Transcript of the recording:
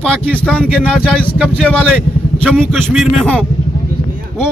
पाकिस्तान के नाजायज़ कब्जे वाले जम्मू कश्मीर में हों, वो।